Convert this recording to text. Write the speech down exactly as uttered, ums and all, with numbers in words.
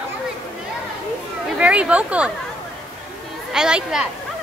You're very vocal. I like that.